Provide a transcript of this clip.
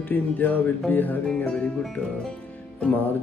India will be having a very good margin.